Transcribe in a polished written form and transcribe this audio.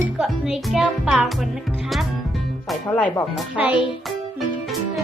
กดในแก้วเปล่าก่อนนะครับ ใส่เท่าไหร่บอกนะคะ ใส่